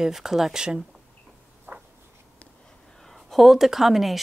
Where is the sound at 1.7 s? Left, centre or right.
Right.